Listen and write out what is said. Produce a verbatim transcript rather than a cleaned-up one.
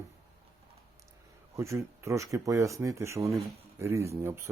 Хочу трошки пояснити, що вони різні абсолютно.